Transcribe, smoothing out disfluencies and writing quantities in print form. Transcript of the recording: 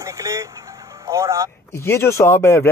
निकले और ये जो साहब है।